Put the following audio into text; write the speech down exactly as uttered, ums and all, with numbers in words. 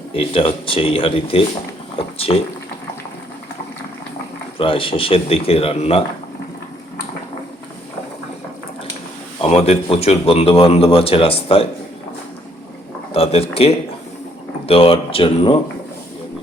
এটা হচ্ছে এই হাঁড়িতে হচ্ছে, প্রায় শেষের দিকে রান্না। আমাদের প্রচুর বন্ধুবান্ধব আছে রাস্তায়, তাদেরকে দেওয়ার জন্য।